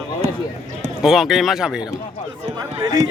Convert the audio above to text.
ဟိုကောင်ကရင်မချပေးတယ်။